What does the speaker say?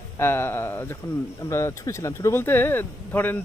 যখন আমরা ছোট ছিলাম, ছোট বলতে ধরেন।